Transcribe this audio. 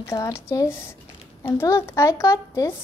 Got this. And look, I got this.